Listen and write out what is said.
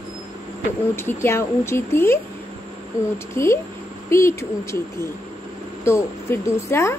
तो ऊँट की क्या ऊंची थी? ऊँट की पीठ ऊंची थी। तो फिर दूसरा।